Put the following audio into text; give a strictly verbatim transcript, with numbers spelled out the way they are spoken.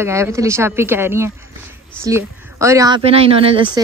लगाए हुए थे, लिशापी कह रही हैं इसलिए। और यहाँ पे ना इन्होंने जैसे।